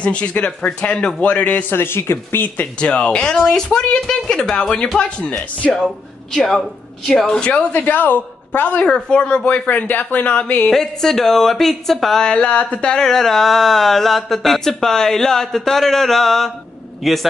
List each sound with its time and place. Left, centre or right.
0.0 s a man's voice: left
1.7 s speech: left
2.6 s speech: left
6.3 s speech: centre
7.3 s speech: left
7.7 s a woman's voice: left
8.7 s speech: left
9.7 s speech: left
10.3 s a man's voice: left
10.7 s speech: centre
12.2 s speech: left
12.9 s a man's voice: centre